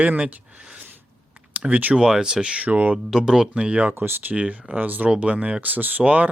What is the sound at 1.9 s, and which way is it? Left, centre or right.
Speech, centre.